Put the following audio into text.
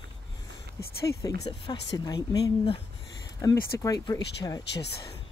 There's two things that fascinate me in Mr. Great British Churches.